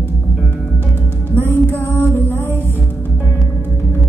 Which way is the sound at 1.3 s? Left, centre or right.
Left.